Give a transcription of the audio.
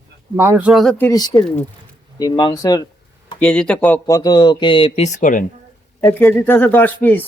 মাংস আছে 30 কেজি। এই মাংসের কেজিতে কত কে পিস করেন? এক কেজিতে আছে 10 পিস।